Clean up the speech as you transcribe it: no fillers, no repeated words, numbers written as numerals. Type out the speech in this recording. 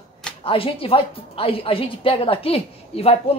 A gente pega daqui e vai pôr.